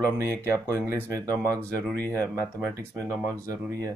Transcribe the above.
नहीं है कि आपको इंग्लिश में इतना मार्क्स ज़रूरी है, मैथमेटिक्स में इतना मार्क्स ज़रूरी है।